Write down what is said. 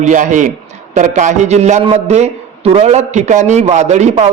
आहे. तर काही जिल्ह्यांमध्ये तुरळक ठिकाणी वादळी पाऊस.